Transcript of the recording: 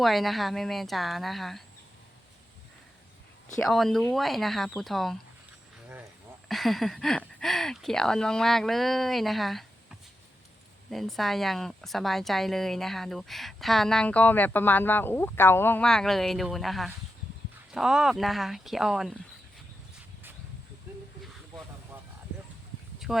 วยนะคะแม่แม่ๆจ๋านะคะ ขี้ออนด้วยนะคะภูทอง ขี้ออนมากๆเลยนะคะ เล่นทรายอย่างสบายใจเลยนะคะ ดูท่านั่งก็แบบประมาณว่าอู้เก๋ามากๆเลยดูนะคะ ชอบนะคะขี้ออน ช่วย